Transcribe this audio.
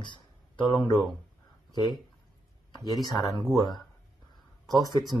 Tolong dong. Oke. Jadi saran gue, COVID-19.